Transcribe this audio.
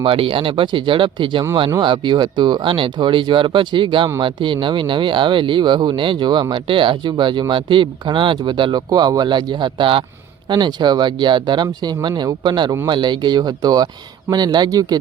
વાળી અને પછી ઝડપથી જમવાનું આપ્યું હતું. અને થોડી જ વાર પછી ગામમાંથી નવી નવી આવેલી વહુને જોવા માટે આજુબાજુમાંથી ઘણા જ બધા લોકો આવવા લાગ્યા હતા. અને 6 વાગ્યા ધરમસિંહ મને ઉપરના રૂમમાં લઈ ગયો હતો. મને લાગ્યું કે.